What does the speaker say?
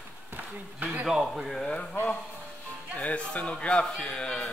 Dzień dobry, Ewo. Scenografię.